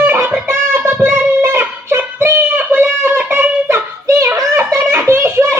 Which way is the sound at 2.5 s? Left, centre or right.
Right.